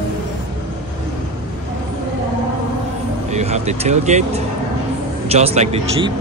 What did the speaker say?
You have the tailgate, just like the Jeep.